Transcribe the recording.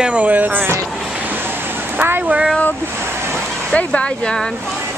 Camera away. All right. Bye, world. Say bye, John.